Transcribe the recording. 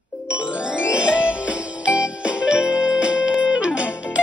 (no speech)